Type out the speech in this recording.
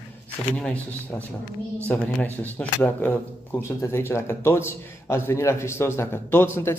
Să venim la Iisus, fraților. Să venim la Iisus. Nu știu dacă, cum sunteți aici, dacă toți ați venit la Hristos, dacă toți sunteți.